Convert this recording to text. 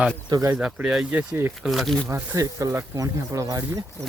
તો ગાઈઝ, આપણે આવી ગયા છીએ. 1 કલાકની વાર થઈ, 1 કલાક પોણી આપણે વાળીએ.